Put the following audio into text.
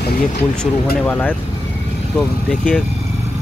और ये पुल शुरू होने वाला है। तो देखिए।